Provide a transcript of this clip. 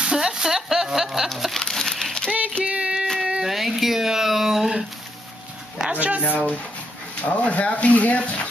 Thank you. Thank you. Astros. Oh, happy hips.